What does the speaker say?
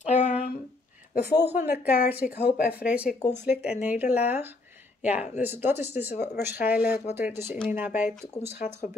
De volgende kaart, ik hoop en vrees ik conflict en nederlaag. Ja, dus dat is dus waarschijnlijk wat er dus in de nabije toekomst gaat gebeuren.